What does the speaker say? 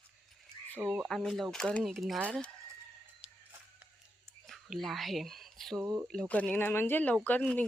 So आम्ही लवकर निघणार फुलं आहे. सो लवकर निघणार म्हणजे लवकर.